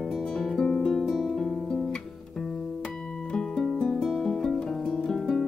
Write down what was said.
(no speech)